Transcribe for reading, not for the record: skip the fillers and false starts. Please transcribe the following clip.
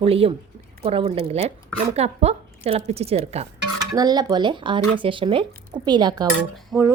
പുളിയും കുറവുണ്ടെങ്കിൽ നമുക്കപ്പോൾ തിളപ്പിച്ച് ചേർക്കാം. നല്ല പോലെ ആറിയ ശേഷമേ കുപ്പിയിലാക്കാവൂ.